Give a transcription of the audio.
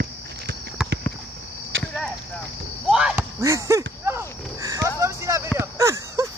Look at that. What? No! Oh, let me see that video.